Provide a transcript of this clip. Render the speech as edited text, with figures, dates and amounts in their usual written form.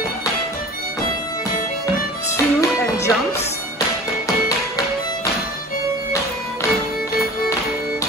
2 and jumps.